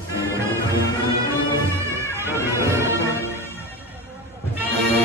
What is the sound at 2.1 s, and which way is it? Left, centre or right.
Bagpipes, centre.